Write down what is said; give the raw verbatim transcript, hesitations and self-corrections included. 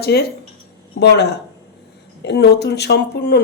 মাছের বড়া নতুন সম্পূর্ণ।